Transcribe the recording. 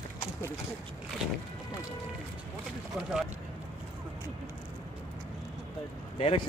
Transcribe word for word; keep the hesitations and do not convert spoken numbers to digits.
Direction.